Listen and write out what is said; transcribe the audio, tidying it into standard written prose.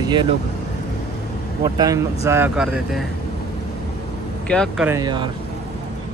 ये लोग वो टाइम ज़ाया कर देते हैं, क्या करें यार।